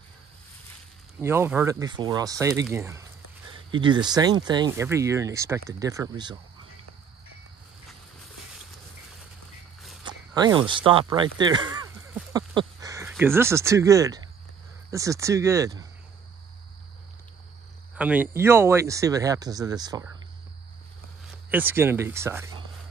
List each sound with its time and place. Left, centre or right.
1.2 s speech: centre
10.0 s zipper: centre
10.7 s speech: centre
11.3 s a sound: centre
13.1 s speech: centre
17.9 s speech: centre
21.5 s speech: centre